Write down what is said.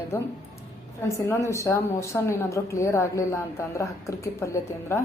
ಅದು ಫ್ರೆಂಡ್ಸ್, ಇನ್ನೊಂದು ವಿಷಯ, ಮೋಷನ್ ಏನಾದರೂ ಕ್ಲಿಯರ್ ಆಗಲಿಲ್ಲ ಅಂತಂದ್ರೆ ಹಕ್ಕರ್ಕಿ ಪಲ್ಯ ತಿಂದ್ರೆ.